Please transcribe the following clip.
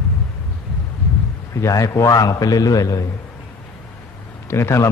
ขยายกว้างไปเรื่อยๆเลย จนกระทั่งเรา